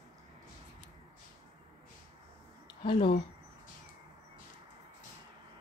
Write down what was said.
Hallo.